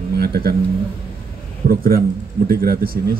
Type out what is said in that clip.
Mengadakan program mudik gratis ini.